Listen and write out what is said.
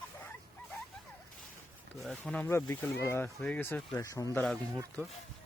তো এখন আমরা বিকেলবেলা হয়ে গেছে, প্রায় সন্ধ্যার আগ মুহূর্ত।